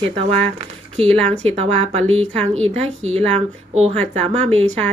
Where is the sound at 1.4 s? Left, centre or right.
Right.